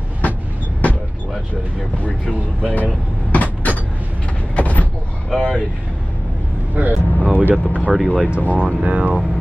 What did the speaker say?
I have to latch that again before he kills it banging it. Alrighty. Oh, we got the party lights on now.